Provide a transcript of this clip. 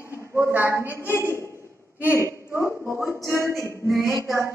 हैं वो दान में दे दिए। फिर तुम बहुत जल्दी नए गहने।